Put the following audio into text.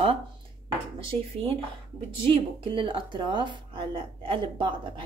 مثل ما شايفين، بتجيبوا كل الأطراف على قلب بعضها.